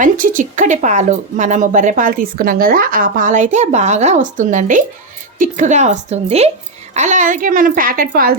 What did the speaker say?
మంచి చిక్కటి పాలు, మనము బర్రె పాలు తీసుకున్నాం కదా, ఆ పాలు అయితే బాగా వస్తుందండి, తిక్కుగా వస్తుంది. అలాగే మనం ప్యాకెట్ పాలు.